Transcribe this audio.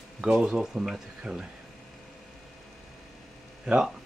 Goes automatically. Yeah.